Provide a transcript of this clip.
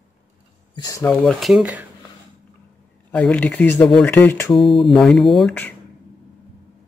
It's now working. I will decrease the voltage to 9 volt.